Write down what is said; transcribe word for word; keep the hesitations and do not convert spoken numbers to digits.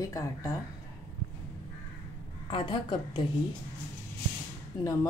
का आटा, आधा कप दही, नमक।